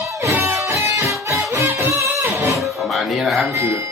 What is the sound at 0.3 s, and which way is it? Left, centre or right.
Music, right.